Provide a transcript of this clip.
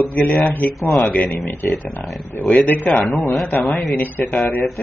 පුද්ගලයා හික්මවා ගැනීමේ චේතනාවෙන්ද? ඔය දෙක අනුව තමයි විනිශ්චයකාරයාට.